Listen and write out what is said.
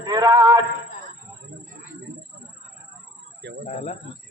13-8.